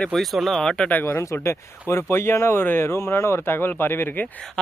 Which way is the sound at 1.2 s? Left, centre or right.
Left.